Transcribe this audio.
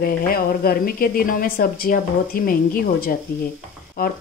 गए हैं और गर्मी के दिनों में सब्जियां बहुत ही महंगी हो जाती है। और।